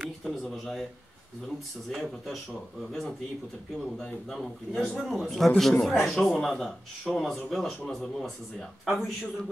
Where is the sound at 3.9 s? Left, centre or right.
Centre.